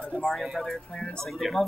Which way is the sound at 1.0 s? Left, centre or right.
Centre.